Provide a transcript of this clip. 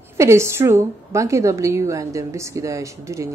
If it is true, Banky W and Wizkid should do the.